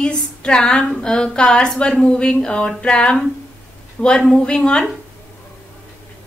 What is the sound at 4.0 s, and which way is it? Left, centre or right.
Speech, left.